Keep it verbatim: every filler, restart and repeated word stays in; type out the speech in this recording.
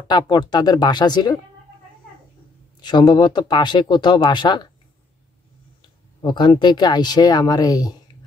পটাপট তাদের বাসা ছিল, সম্ভবত পাশে কোথাও বাসা, ওখান থেকে আইসে আমার এই।